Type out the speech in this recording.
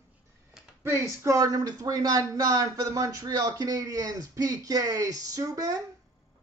Base card number 399 for the Montreal Canadiens, PK Subban.